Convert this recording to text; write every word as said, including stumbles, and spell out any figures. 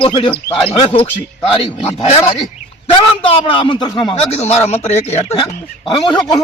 બોસડ્યો. તારી- હવે સોક્ષી. તારી ભલી થાય તારી. તેમાં તો આપણા આ મંત્ર કામ આવે. મેં કીધું મારા મંત્ર એક હેડ. હવે હું શું કહું?